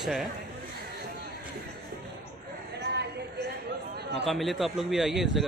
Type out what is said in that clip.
अच्छा है, मौका मिले तो आप लोग भी आइए इस जगह।